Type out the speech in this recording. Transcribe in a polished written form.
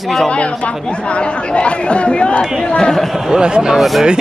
Sini sombong siapa nih? Ulah senawa deui.